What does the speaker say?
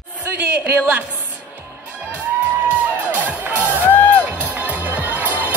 Судьи «Релакс».